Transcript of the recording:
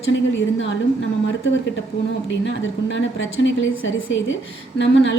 பிரச்சனைகள் இருந்தாலும் நம்ம மருத்துவர்கிட்ட போனோம் அப்படின்னா அதற்குண்டான பிரச்சனைகளை சரி செய்து நம்ம நல்ல.